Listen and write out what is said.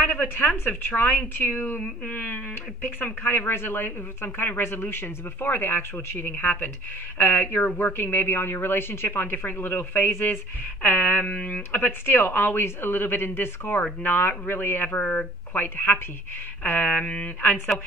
Of attempts of trying to pick some kind of resolutions before the actual cheating happened. You're working maybe on your relationship on different little phases, but still always a little bit in discord, not really ever quite happy. And so